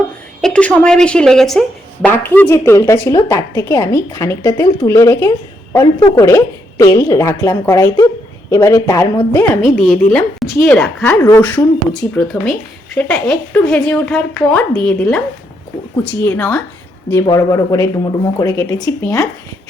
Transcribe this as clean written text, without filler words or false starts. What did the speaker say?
একটু সময় বেশি লেগেছে। বাকি যে তেলটা ছিল তার থেকে আমি খানিকটা তেল তুলে রেখে অল্প করে তেল রাখলাম কড়াইতে। এবারে তার মধ্যে আমি দিয়ে দিলাম কুচিয়ে রাখা রসুন কুচি প্রথমে, সেটা একটু ভেজে ওঠার পর দিয়ে দিলাম কুচিয়ে নেওয়া যে বড় বড় করে ডুমো ডুমো করে কেটেছি পেঁয়াজ।